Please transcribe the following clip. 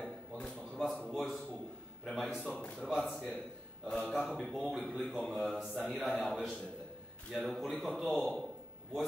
Odnosno Hrvatsku vojsku prema istoku Hrvatske, kako bi pomogli prilikom saniranja ove štete. Jer ukoliko to vojska